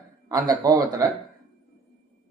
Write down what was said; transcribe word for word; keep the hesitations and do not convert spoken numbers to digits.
அந்த கோபத்தில்.